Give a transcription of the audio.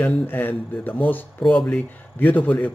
And the most probably beautiful.